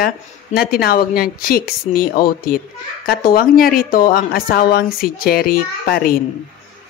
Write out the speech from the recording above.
Na tinawag niyang Chicks ni Otit. Katuwang niya rito ang asawang si Jerry Parin.